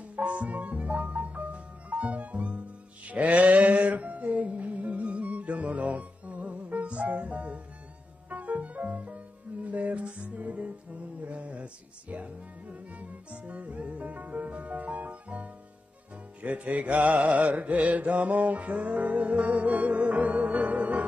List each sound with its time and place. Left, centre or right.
0.0 s music: right